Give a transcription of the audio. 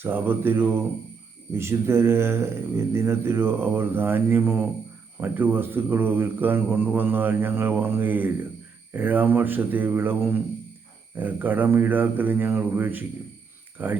സാബത്തിലോ വിശുദ്ധ ദിനത്തിലോ അവർ ധാന്യമോ മറ്റു വസ്തുക്കളോ വിൽക്കാൻ കൊണ്ടുവന്നാൽ ഞങ്ങൾ വാങ്ങുകയില്ല. ഏഴാം വർഷത്തെ വിളവും കടം ഈടാക്കലും ഞങ്ങൾ ഉപേക്ഷിക്കും.